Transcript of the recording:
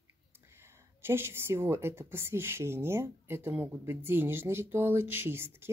Чаще всего это посвящение, это могут быть денежные ритуалы, чистки.